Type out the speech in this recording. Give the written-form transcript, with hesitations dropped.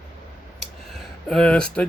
Стаття.